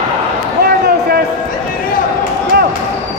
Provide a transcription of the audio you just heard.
More doses. Go!